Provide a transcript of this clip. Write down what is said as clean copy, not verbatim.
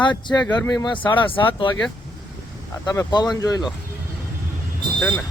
છે ગરમીમાં 7:30 વાગે. આ તમે પવન જોઈ લો છે ને.